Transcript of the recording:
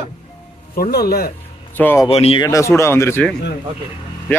சொன்னோம்ல. ஸோ அப்போ நீங்கள் கேட்ட சூடாக வந்துருச்சு. ஓகே.